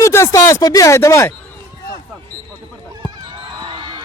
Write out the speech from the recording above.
Минуты осталось, побегай, давай.